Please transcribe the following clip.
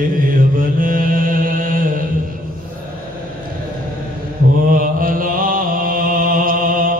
ابن وعلى.